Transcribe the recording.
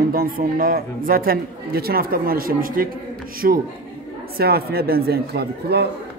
Ondan sonra zaten geçen hafta bunları işlemiştik. Şu S harfine benzeyen klavikula.